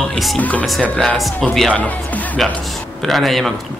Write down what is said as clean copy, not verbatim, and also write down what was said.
Y 5 meses atrás odiaba a los gatos. Pero ahora ya me acostumbré.